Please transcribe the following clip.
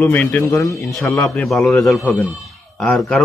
Maintain করেন, ইনশাল্লাহ আপনি ভালো রেজাল্ট পাবেন। আর কারো।